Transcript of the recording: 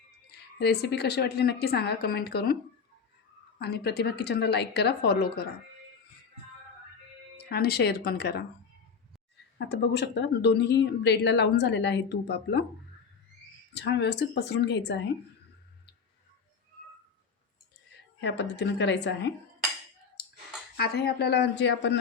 Recipe कशी वाटली नक्की सांगा कमेंट करून आणि प्रतिभा किचनला लाईक करा, फॉलो करा आणि शेअर पण करा. आता बघू शकता, दोन्हीही ब्रेडला लावून झालेलं आहे तूप आपलं. छान व्यवस्थित पसरून घ्यायचं आहे. ह्या पद्धतीनं करायचं आहे. आता हे आपल्याला जे आपण